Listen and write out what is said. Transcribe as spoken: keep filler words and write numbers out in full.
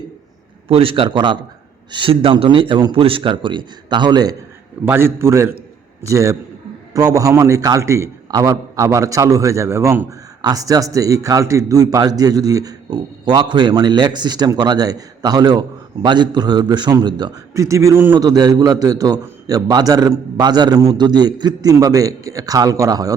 পরিষ্কার করার সিদ্ধান্ত নিই এবং পরিষ্কার করি। তাহলে বাজিতপুরের যে প্রবাহমান এই খালটি আবার আবার চালু হয়ে যাবে এবং আস্তে আস্তে এই খালটির দুই পাশ দিয়ে যদি ওয়াক হয়ে মানে লেক সিস্টেম করা যায়, তাহলেও বাজিতপুর হয়ে উঠবে সমৃদ্ধ। পৃথিবীর উন্নত দেশগুলোতে তো বাজারের বাজারের মধ্য দিয়ে কৃত্রিমভাবে খাল করা হয়।